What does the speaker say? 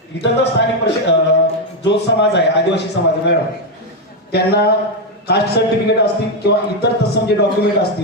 इतर जर स्थानिक जो समाज आहे, आदिवासी समाज आहे मॅडम, त्यांना कास्ट सर्टिफिकेट असतील किंवा इतर तत्सम जे डॉक्युमेंट असतील.